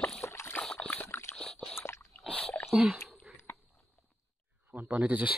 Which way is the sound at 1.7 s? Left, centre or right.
Left.